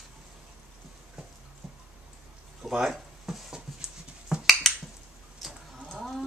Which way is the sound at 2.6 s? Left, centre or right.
Centre.